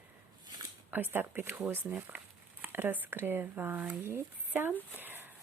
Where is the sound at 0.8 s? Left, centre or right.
Right.